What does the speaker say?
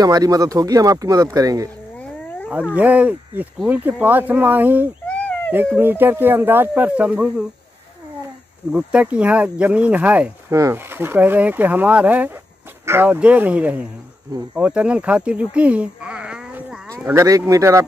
हमारी मदद होगी, हम आपकी मदद करेंगे। अब यह स्कूल के पास में ही 1 मीटर के अंदाज पर शंभू गुप्ता की यहाँ जमीन है। हाँ। वो कह रहे हैं कि हमार है तो दे नहीं रहे हैं और तनन खातिर रुकी ही। अगर 1 मीटर आप।